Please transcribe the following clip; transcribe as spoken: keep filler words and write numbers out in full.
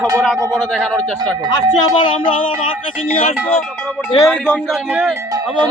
খবরাখবর দেখানোর চেষ্টা করছি। আসছি আবার, আমরা আবার মার কাছে নিয়ে আসবো এই গঙ্গা দিয়ে এবং।